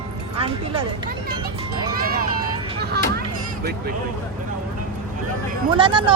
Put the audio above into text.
आंटीला दे. Wait, wait, wait. मुलांना.